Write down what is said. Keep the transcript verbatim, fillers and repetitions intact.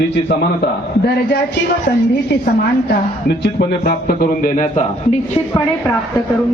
ची समानता दर्जाची व संधीची समानता निश्चितपणे प्राप्त करून देण्याचा निश्चितपणे प्राप्त करून.